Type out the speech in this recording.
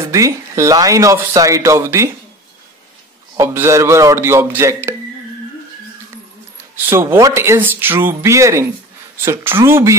The line of sight of the observer or the object. So what is true bearing? So true